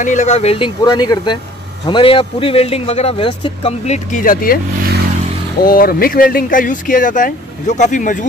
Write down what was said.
नहीं लगा, वेल्डिंग पूरा नहीं करते। हमारे यहाँ पूरी वेल्डिंग वगैरह व्यवस्थित कंप्लीट की जाती है और मिग वेल्डिंग का यूज़ किया जाता है जो काफ़ी मजबूत।